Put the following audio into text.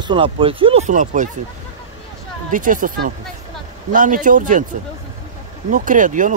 Sun la poliție, eu nu sun la poliție. De ce să sun la poliție? N-am nicio urgență. Nu cred, eu nu.